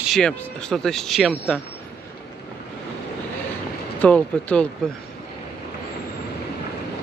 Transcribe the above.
Что-то с чем-то. Толпы, толпы.